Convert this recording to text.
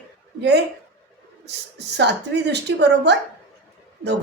म्हणजे सातवी दृष्टीबरोबर.